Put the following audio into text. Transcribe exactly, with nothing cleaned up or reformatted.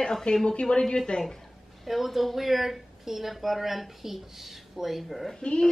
Okay, Mookie, what did you think? It was a weird peanut butter and peach flavor.